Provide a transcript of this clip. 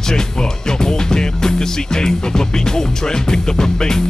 Chamber, your whole camp quick to see anger, but behold, tramp pick the remainder.